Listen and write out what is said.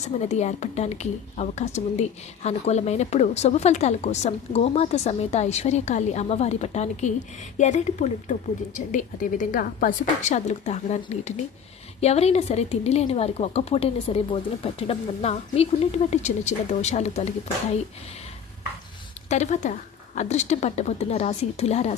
అనేది ఏర్పడటానికి అవకాశం ఉంది. అనుకూలమైనప్పుడు శుభ ఫలితాల కోసం గోమాత సమేత ఐశ్వర్యకాళి అమ్మవారి పటానికి ఎర్రటి పూలతో పూజించండి. అదేవిధంగా పశుపక్షాదులకు తాగడానికి నీటిని ఎవరైనా సరే తిండి లేని వారికి ఒక్క పూటైనా సరే భోజనం పెట్టడం వలన మీకున్నటువంటి చిన్న చిన్న దోషాలు తొలగిపోతాయి. తర్వాత అదృష్టం పట్టబోతున్న రాశి తులారాశి.